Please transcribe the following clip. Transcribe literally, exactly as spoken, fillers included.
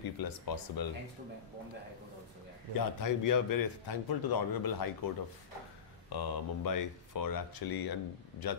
People as possible. Thanks to Bombay High Court also. Yeah. Yeah, thank, we are very thankful to the Honorable High Court of uh, Mumbai for actually, and Judge.